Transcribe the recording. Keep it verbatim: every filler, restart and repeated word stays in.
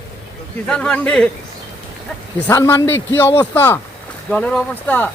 কিষান মান্ডি। কিষান মান্ডি কি অবস্থা? জলের অবস্থা।